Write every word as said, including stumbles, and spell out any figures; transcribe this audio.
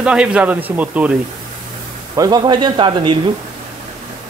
Dá uma revisada nesse motor aí. Pode colocar uma redentada nele, viu?